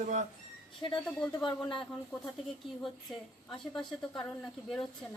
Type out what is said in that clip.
বা সেটা তো বলতে পারবো না এখন কোথা থেকে কি হচ্ছে, আশেপাশে তো কারণ নাকি বেরোচ্ছে না।